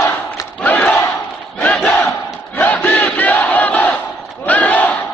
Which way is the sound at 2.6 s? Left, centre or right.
Centre.